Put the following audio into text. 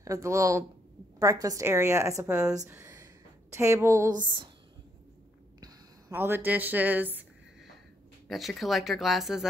Or the little breakfast area, I suppose. Tables, all the dishes. Got your collector glasses.